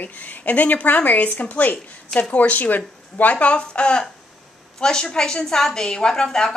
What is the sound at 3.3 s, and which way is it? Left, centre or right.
A woman's voice, left.